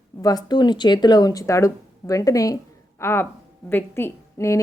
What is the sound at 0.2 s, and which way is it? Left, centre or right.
Speech, left.